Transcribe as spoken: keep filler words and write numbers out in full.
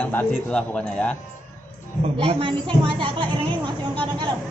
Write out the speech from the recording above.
Yang tadi itulah pokoknya ya. Lek manisnya nguasai aku, lek irenge nguasai wong kadang-kadang.